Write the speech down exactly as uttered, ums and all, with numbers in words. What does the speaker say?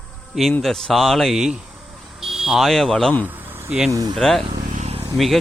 இந்த சாலை ஆயவளம் என்ற மிக.